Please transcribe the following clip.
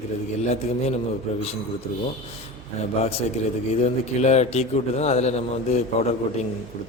வைக்கிறதுக்கு எல்லாத்துக்குமே நம்ம ப்ரொவிஷன் கொடுத்துருக்கோம். பாக்ஸ் வைக்கிறதுக்கு இது வந்து கீழே டீ கூட்டு தான், அதில் நம்ம வந்து பவுடர் கோட்டிங் கொடுத்து.